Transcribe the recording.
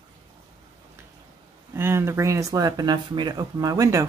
And the rain is let up enough for me to open my window.